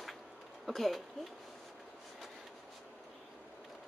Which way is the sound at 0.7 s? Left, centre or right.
Centre.